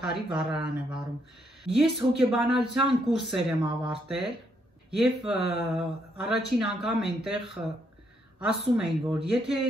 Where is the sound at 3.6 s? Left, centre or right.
Centre.